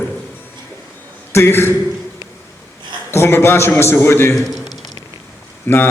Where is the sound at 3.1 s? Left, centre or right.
Left.